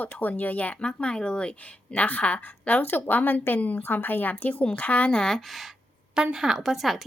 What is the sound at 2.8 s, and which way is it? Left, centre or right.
A woman's voice, left.